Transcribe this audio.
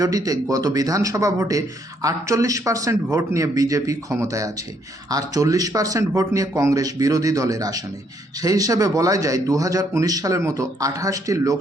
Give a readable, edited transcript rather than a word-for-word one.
রাজ্যটিতে গত বিধানসভা ভোটে 48% ভোট নিয়ে বিজেপি ক্ষমতায় আছে, আর 40% ভোট নিয়ে কংগ্রেস বিরোধী দলের আসনে। সেই হিসাবে বলা যায় 2019 সালের মতো 28টি লোক।